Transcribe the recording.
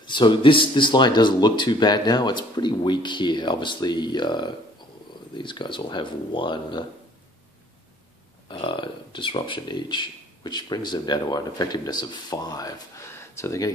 So this line doesn't look too bad now. It's pretty weak here. Obviously, these guys all have one disruption each, which brings them down to an effectiveness of 5. So they're going to